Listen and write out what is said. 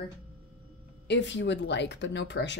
If you would like, but no pressure.